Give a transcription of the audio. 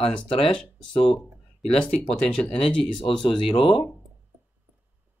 Unstretched, so elastic potential energy is also zero.